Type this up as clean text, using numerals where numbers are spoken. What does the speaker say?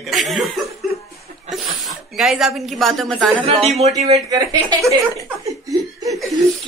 Guys आप इनकी बातों में मत आना, डिमोटिवेट करें।